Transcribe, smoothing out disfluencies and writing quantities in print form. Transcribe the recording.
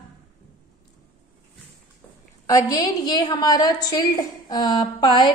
Again ये हमारा chilled पाए।